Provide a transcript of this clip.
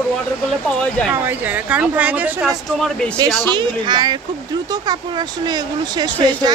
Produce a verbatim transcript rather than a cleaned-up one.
Order করলে পাওয়াই যায় না, পাওয়াই যায় না, কারণ ভাইদের আসলে কাস্টমার বেশি বেশি আর খুব দ্রুত কাপড় আসলে এগুলো শেষ হয়ে যায়।